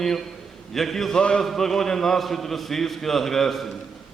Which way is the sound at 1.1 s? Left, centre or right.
Left.